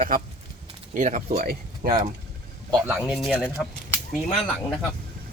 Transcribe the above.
นะครับ นี่นะครับสวยงามเบาะหลังเนียนๆเลยนะครับ มีม่านหลังนะครับ